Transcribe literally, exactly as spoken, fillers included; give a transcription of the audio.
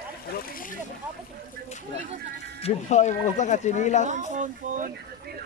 Bitaw ay mga usa ka tsinilas.